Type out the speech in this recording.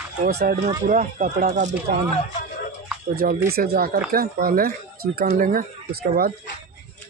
वो साइड में पूरा कपड़ा का दुकान है। तो जल्दी से जा कर के पहले चिकन लेंगे, उसके बाद।